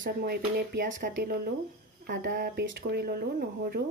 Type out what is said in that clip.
তাৰপিছত মই এইপিনে পিঁয়াজ কাটি ল'লোঁ, আদা পেষ্ট কৰি ল'লোঁ, নহৰু।